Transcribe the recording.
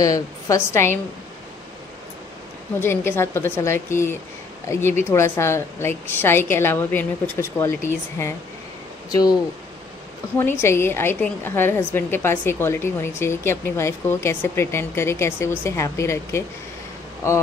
First time मुझे इनके साथ पता चला कि ये भी थोड़ा सा लाइक शाई के अलावा भी इनमें कुछ कुछ क्वालिटीज़ हैं जो होनी चाहिए। I think her husband के पास ये क्वालिटी होनी चाहिए कि अपनी वाइफ को कैसे प्रिटेंड करे, कैसे उसे हैप्पी रखे। और।